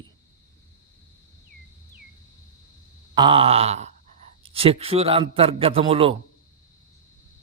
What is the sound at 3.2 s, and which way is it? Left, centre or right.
Groan, centre.